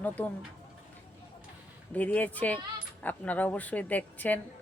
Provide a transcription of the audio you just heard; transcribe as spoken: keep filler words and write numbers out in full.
নতুন বেরিয়েছে, আপনারা অবশ্যই দেখছেন।